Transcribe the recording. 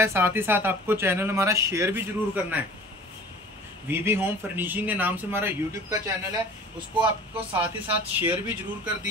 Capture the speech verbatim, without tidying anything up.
साथ ही साथ आपको चैनल हमारा शेयर भी जरूर करना है। वीबी होम फर्निशिंग के नाम से हमारा यूट्यूब का चैनल है, उसको आपको साथ ही साथ शेयर भी जरूर कर।